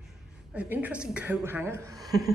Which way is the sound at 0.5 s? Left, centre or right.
Centre.